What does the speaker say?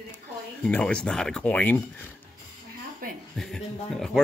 No, it's not a coin. What happened?